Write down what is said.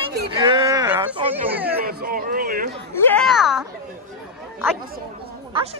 Yeah, I thought that was you I saw earlier. Yeah. I should.